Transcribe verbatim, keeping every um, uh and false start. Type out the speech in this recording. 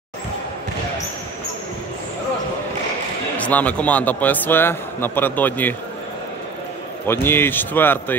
З нами команда П С В напередодні однієї четвертої.